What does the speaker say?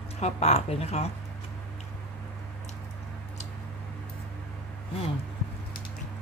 เข้าปากเลยนะคะ